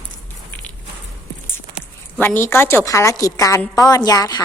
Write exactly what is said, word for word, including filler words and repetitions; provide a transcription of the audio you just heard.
วันนี้ก็จบภารกิจการป้อนยาถ่าย